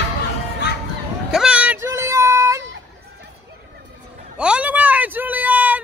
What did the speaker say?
Come on, Julian! All the way, Julian!